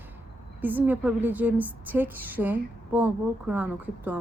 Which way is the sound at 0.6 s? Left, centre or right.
Centre.